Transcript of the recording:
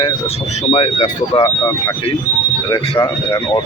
সবসময় ব্যস্ততা থাকেই, রিক্সা, ভ্যান, auto.